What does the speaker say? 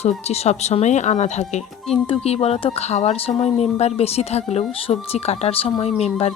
সবজি সবসময়ই আনা থাকে। কিন্তু কি বলতো, খাওয়ার সময় মেম্বার বেশি থাকলেও সবজি কাটার সময় মেম্বার।